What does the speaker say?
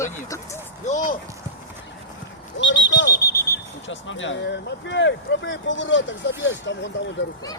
Ні. Ну! Давай, рука! Ну, сейчас сравняю. Матвей, пробий по воротах, заб'єш там, вон там де рука.